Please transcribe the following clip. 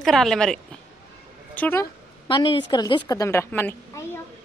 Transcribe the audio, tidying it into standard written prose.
తీసుకురాలే మరి. చూడు మనీ తీసుకురాలి, తీసుకొద్దాం రా మనీ.